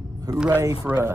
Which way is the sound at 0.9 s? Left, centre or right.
Centre.